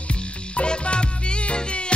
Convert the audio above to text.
Them a feel the